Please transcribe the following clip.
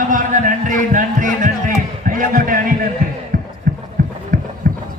நன்றி நன்றி நன்றி ஐயங்கோட்டை அணியினருக்கு.